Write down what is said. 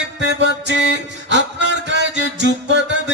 দেখতে পাচ্ছি, আপনার গায়ে যে জুব্বাটা।